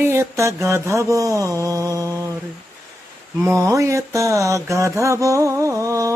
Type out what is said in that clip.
এটা গাধাবৰ, মই এটা গাধাবৰ।